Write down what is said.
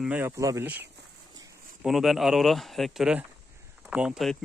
Yapılabilir. Bunu ben Aurora Hector'e monte etmiştim.